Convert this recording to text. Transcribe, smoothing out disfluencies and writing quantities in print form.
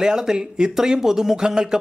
മലയാളത്തിൽ ഇത്രയും പുതുമുഖങ്ങൾക്ക്.